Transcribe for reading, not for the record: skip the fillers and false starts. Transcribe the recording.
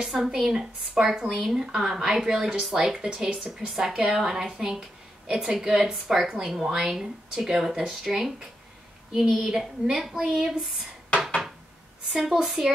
Something sparkling. I really just like the taste of Prosecco, and I think it's a good sparkling wine to go with this drink. You need mint leaves, simple syrup.